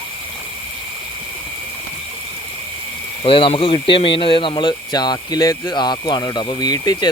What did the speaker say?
അപ്പോൾ നമുക്ക് കിട്ടിയ മീൻ അതേ നമ്മൾ ചാക്കിലേക്ക് ആക്കുവാണ് കേട്ടോ. അപ്പോൾ വീട്ടിൽ